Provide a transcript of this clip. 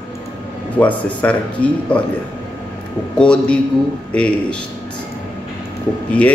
Vou acessar aqui, olha, o código é este. Copiei.